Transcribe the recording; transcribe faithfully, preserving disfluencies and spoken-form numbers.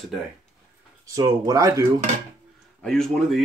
Today. So what I do, I use one of these.